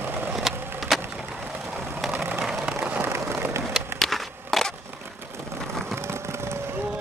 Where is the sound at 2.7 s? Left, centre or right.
Right.